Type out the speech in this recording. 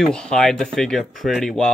Do hide the figure pretty well.